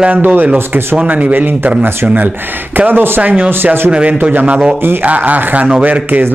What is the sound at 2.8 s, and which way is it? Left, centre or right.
Speech, right.